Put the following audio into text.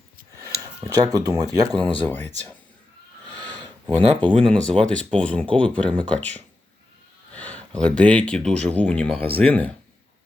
От як ви думаєте, як вона називається? Вона повинна називатись повзунковий перемикач. Але деякі дуже вумні магазини.